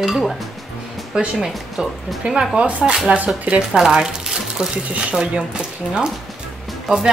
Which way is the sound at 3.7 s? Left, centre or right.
Centre.